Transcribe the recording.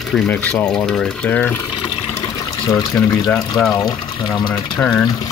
Pre-mixed salt water right there. So it's going to be that valve that I'm going to turn.